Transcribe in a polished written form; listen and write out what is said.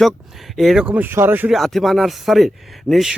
এরকম সরাসরি আতিফা নার্সারির নিজস্ব।